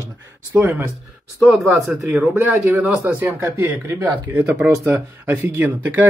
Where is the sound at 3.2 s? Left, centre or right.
Right.